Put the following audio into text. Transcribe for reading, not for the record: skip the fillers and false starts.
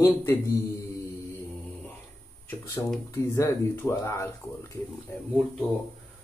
Niente di... cioè possiamo utilizzare addirittura l'alcol, che è molto.